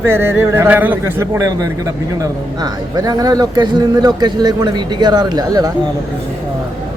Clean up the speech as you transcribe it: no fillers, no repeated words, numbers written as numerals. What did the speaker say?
Pereira ഇവിടെ. ഞാൻ വേറെ ലൊക്കേഷനിൽ പോണായിരുന്നു, എനിക്ക് ഡബിങ് ഉണ്ടായിരുന്നു. ആ, ഇവനങ്ങനെ ലൊക്കേഷനിൽ നിന്ന് ലൊക്കേഷനിലേക്ക് പോണ, വീട്ടിൽ കയറാറില്ല അല്ലടാ? ആ, ലൊക്കേഷൻ. ആ.